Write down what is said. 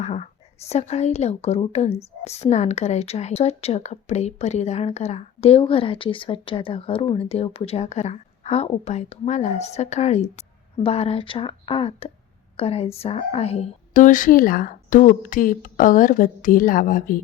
पहा, सकाळी लवकर उठून स्नान करायचे आहे. स्वच्छ कपडे परिधान करा. देवघराची स्वच्छता करून देवपूजा करा. हा उपाय तुम्हाला सकाळीच 12च्या आत करायचा आहे. तुळशीला धूप, दीप, अगरबत्ती लावावी.